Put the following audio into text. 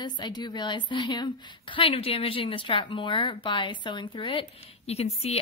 I do realize that I am kind of damaging the strap more by sewing through it. You can see